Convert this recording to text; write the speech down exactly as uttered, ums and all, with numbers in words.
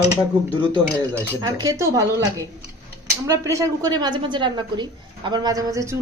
চালটা খুব দ্রুত হয়ে যায় সেদ্ধ। আর খেতেও ভালো লাগে। আমরা প্রেসার কুকারে মাঝে মাঝে রান্না করি, আবার মাঝে মাঝে।